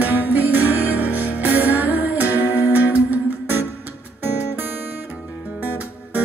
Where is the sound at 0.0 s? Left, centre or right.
Right.